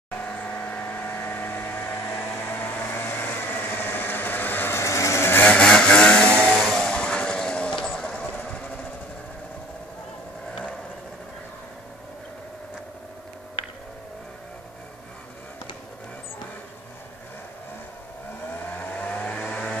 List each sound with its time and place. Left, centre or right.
0.1 s vehicle: left
4.7 s vehicle: left
5.6 s vehicle: centre
6.6 s vehicle: centre
6.9 s a sound: centre
8.0 s vehicle: left
18.8 s vehicle: left